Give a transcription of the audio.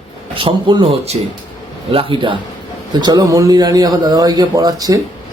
সম্পূর্ণ হচ্ছে রাখিটা। তো চলো, মুন্নি রানী এখন দাদাভাইকে পড়াচ্ছে।